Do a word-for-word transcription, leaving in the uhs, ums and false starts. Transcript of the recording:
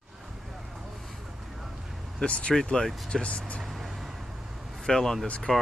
The street lights just fell on this car.